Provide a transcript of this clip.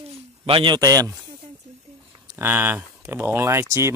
Bao nhiêu tiền? À, cái bộ livestream.